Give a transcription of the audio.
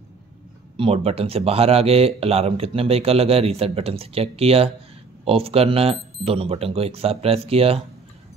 Mode button से बाहर आ गए। अलार्म कितने बजे का लगा, रीसेट बटन से चेक किया, ऑफ करना, दोनों बटन को एक साथ प्रेस किया।